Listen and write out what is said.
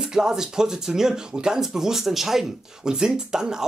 Klar sich positionieren und ganz bewusst entscheiden und sind dann